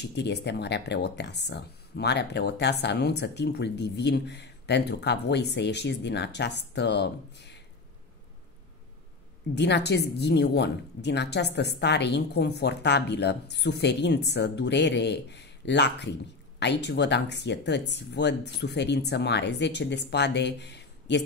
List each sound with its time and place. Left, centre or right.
0.0 s a woman's voice: left
9.6 s a woman's voice: left